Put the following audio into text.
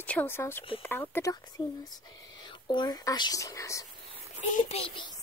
Chell's house without the Doxinas or Ashacinas. And the babies.